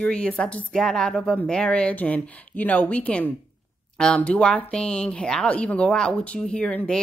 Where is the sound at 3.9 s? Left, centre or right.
Centre.